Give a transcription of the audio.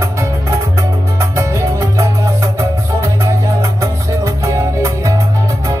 De nuestra casa tan sola y callada, no sé lo que haría.